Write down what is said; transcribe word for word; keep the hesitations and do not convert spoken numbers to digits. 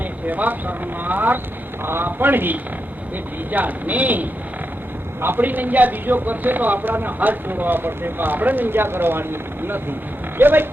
સેવા કરનાર આપણ હી, એ બીજા નહીં. આપણી નિંદા બીજો કરશે તો આપણાને હાથ જોડવા પડશે, પણ આપણે નિંદા કરવાની નથી. કે ભાઈ.